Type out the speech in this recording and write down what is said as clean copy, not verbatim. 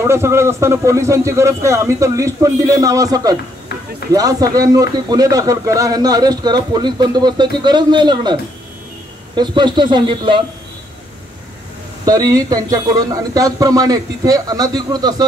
एवढं सगळं असताना पोलिसांची गरज काय? आम्ही तर लिस्ट पण दिले नावासकट. या सगळ्यांवरती गुन्हे दाखल करा, ह्यांना अरेस्ट करा, पोलीस बंदोबस्ताची गरज नाही लागणार, हे स्पष्ट सांगितलं. तरीही त्यांच्याकडून आणि त्याचप्रमाणे तिथे अनधिकृत असं.